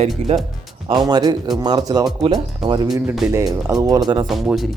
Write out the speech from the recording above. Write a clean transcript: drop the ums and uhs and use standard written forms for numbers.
ആയിരിക്കില്ല. അവന്മാർ മാർച്ചിൽ ഇറക്കൂല, അവന്മാർ വീണ്ടും ഡിലേ ചെയ്തു. അതുപോലെ തന്നെ സംഭവിച്ചിരിക്കും.